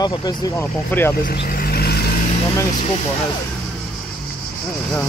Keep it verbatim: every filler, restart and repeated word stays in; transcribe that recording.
Bez ono, pomfrija, bez ništa. To meni skupo, ne znam. Ne znam.